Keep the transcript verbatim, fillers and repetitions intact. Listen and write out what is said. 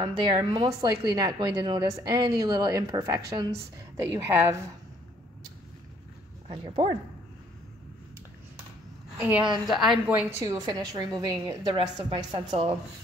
Um, they are most likely not going to notice any little imperfections that you have on your board. And I'm going to finish removing the rest of my stencil.